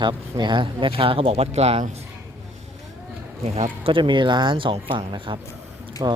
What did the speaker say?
ครับนี่ฮะแม่ค้าเขาบอกวัดกลาง นี่ครับก็จะมีร้านสองฝั่งนะครับ ก็